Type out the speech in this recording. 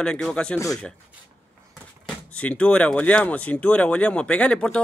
La equivocación tuya. Cintura, boleamos, cintura, boleamos. Pegale por todos.